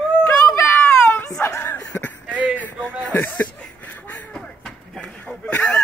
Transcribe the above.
Go Mavs! Hey, go Mavs!